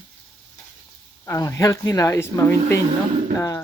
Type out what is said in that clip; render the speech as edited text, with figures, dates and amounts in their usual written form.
Ang health nila is ma-maintain, no? Na.